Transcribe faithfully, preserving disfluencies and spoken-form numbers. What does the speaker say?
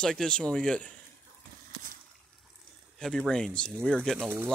Like this when we get heavy rains, and we are getting a lot.